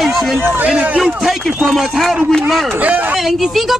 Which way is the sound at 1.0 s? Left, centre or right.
Centre.